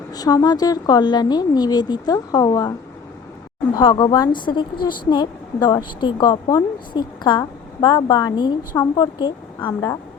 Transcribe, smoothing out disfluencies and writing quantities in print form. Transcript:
সমাজের কল্যাণে নিবেদিত হওয়া। ভগবান শ্রীকৃষ্ণের 10টি গোপন শিক্ষা বা বাণী সম্পর্কে আমরা।